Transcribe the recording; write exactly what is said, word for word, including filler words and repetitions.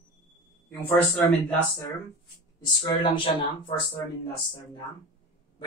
Yung first term and last term, square lang siya ng first term and last term ng.